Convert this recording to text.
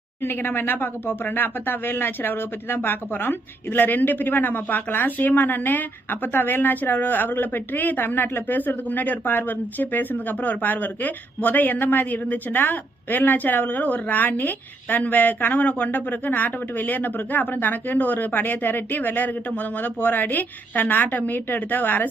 இன்னைக்கு நம்ம என்ன பார்க்க போறோம்னா அப்பத்தா வேலுநாச்சியார் அவர்களை பத்தி தான் பார்க்க போறோம். இதுல ரெண்டு பிரிவா நம்ம பார்க்கலாம். சீமான் அண்ணே அப்பத்தா வேலுநாச்சியார் அவர்களை பற்றி தமிழ்நாட்டுல பேசுறதுக்கு முன்னாடி ஒரு பார்வை இருந்துச்சு, பேசுனதுக்கு அப்புறம் ஒரு பார்வை இருக்கு. எந்த மாதிரி இருந்துச்சுன்னா, வேலுநாச்சியார் அவர்கள் ஒரு ராணி, தன் கணவனை கொண்ட பிறகு நாட்டை விட்டு வெளியேறின பிறகு அப்புறம் தனக்குன்னு ஒரு படையை திரட்டி வெள்ளையர்கிட்ட முத முத போராடி தன் நாட்டை மீட்டெடுத்த.